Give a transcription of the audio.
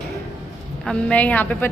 अब मैं यहाँ पे।